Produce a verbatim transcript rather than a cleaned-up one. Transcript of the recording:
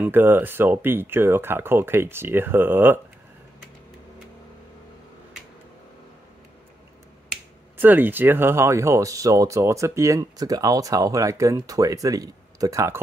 个手臂就有卡扣可以结合。这里结合好以后，手肘这边这个凹槽会来跟腿这里的卡扣。